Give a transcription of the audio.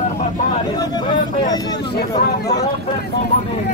Sărbătoare Sfânte și правопорушник.